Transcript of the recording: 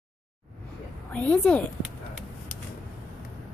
What is it?